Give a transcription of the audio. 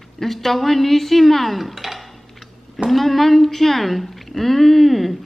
Está buenísima. No manchen.